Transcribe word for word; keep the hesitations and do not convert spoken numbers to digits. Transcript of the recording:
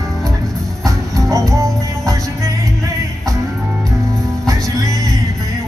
Oh, want me when she need me, then she leave me.